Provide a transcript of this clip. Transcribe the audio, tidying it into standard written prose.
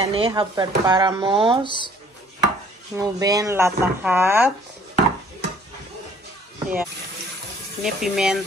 Ne'e ha'u prepara mós nubén lata haat. Ya. Ne'e pimenta.